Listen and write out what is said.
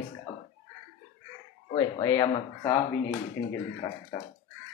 इसका। ओए ओए, यार मैं साफ भी नहीं इतनी जल्दी कर सकता।